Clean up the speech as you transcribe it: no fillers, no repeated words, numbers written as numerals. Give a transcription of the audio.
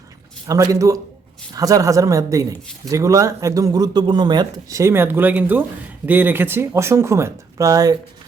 আমরা কিন্তু হাজার হাজার ম্যাথ দিই নাই, যেগুলো একদম গুরুত্বপূর্ণ ম্যাথ সেই ম্যাথগুলো কিন্তু দিয়ে রেখেছি। অসংখ্য ম্যাথ, প্রায়